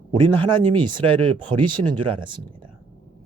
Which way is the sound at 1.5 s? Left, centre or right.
Centre.